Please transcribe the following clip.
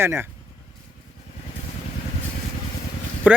เนี่ย